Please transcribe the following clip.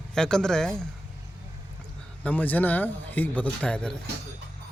ಯಾಕಂದರೆ ನಮ್ಮ ಜನ ಹೀಗೆ ಬದುಕ್ತಾ ಇದ್ದಾರೆ.